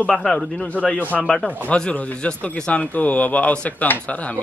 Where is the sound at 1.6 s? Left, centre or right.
Left.